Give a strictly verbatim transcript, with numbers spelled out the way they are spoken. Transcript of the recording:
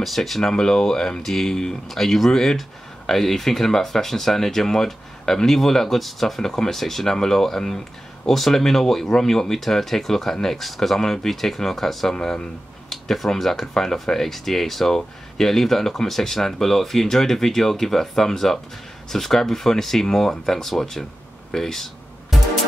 Section down below. Um, do you are you rooted? Are you thinking about flashing CyanogenMod? Um, leave all that good stuff in the comment section down below. And um, also let me know what ROM you want me to take a look at next, because I'm gonna be taking a look at some um, different ROMs I could find off at X D A. So yeah, leave that in the comment section down below. If you enjoyed the video, give it a thumbs up, subscribe if you want to see more, and thanks for watching. Peace.